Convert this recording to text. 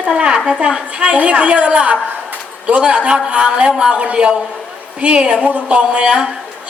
ตลาดนะจ๊ะ ใช่ จะรีบไปเที่ยวตลาดดูขนาดท่าทางแล้วมาคนเดียว พี่เนี่ยพูดตรงๆเลยนะ